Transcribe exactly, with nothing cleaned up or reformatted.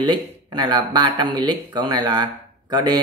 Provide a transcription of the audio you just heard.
Cái này là ba trăm mi li lít, còn này là ca đê.